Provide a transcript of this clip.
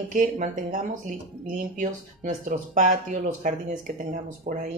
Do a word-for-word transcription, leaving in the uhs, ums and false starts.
Que mantengamos limpios nuestros patios, los jardines que tengamos por ahí.